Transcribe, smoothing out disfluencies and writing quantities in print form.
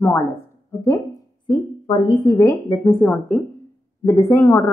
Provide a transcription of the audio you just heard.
Smallest. Okay. See, for easy way, let me say one thing. The descending order.